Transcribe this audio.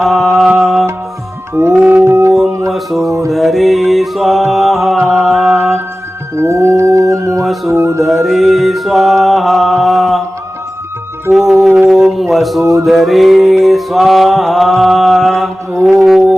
ॐ वसुधरे स्वाहा। ॐ वसुधरे स्वाहा। ॐ वसुधरे स्वाहा। ॐ।